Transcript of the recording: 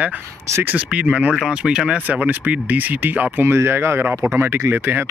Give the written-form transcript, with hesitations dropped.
6 speed manual transmission है, 7 speed DCT आपको मिल जाएगा अगर आप ऑटोमेटिक लेते हैं।